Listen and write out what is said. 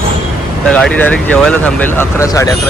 त्या गाडी डायरेक्ट जेवायला थांबेल 11, 11:30.